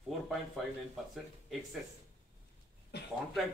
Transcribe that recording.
4.59% excess. Contract.